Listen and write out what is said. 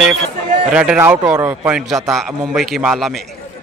Raider out और point जाता मुंबई की माला में।